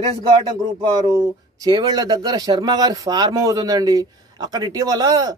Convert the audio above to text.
Terrace garden group వారు చేవెళ్ల దగ్గర శర్మ గారి ఫార్మ్ హౌస్ ఉందండి. అక్కడ ఇటీవల